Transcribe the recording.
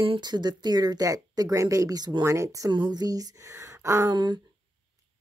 Into the theater that the grandbabies wanted some movies.